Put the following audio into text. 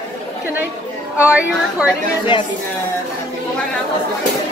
Can I? Oh, are you recording it? Yes.